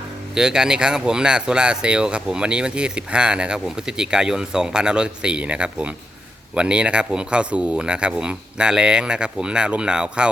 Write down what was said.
เจอกันอีกครั้งครับผมหน้าโซลาร์เซลล์ครับผมวันนี้วันที่ 15 นะครับผมพฤศจิกายน 2514 นะครับผม วันนี้นะครับผมเข้าสู่นะครับผมหน้าแล้งนะครับผมหน้าลมหนาวเข้า